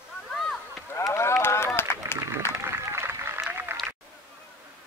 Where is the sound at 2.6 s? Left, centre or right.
Right.